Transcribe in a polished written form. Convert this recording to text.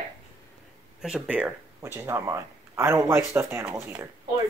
There's a bear, which is not mine. I don't like stuffed animals either. Or.